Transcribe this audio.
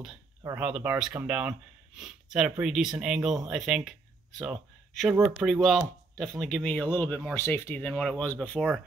Or how the bars come down. It's at a pretty decent angle, I think. So should work pretty well. Definitely give me a little bit more safety than what it was before.